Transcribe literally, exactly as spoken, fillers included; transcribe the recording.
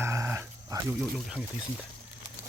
아, 요, 요, 여기 한 개 더 있습니다.